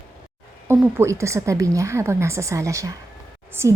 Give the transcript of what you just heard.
Umupo ito sa tabi niya habang nasa sala siya.